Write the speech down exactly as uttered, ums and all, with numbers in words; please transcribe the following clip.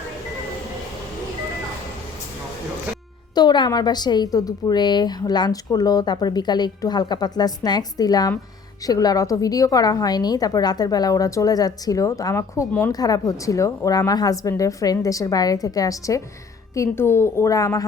তো ওরা আমার বাসায় এই তো দুপুরে লাঞ্চ করলো, তারপরে বিকালে একটু হালকা পাতলা স্ন্যাক্স দিলাম, সেগুলো আর অত ভিডিও করা হয়নি। তারপর রাতের বেলা ওরা চলে যাচ্ছিল, তো আমার খুব মন খারাপ হচ্ছিল। ওরা আমার হাজব্যান্ডের ফ্রেন্ড, দেশের বাইরে থেকে আসছে, কিন্তু ওরা আমার।